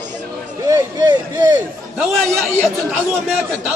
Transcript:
Бей, бей, бей! Давай, я, дӀало, мякат, дӀало.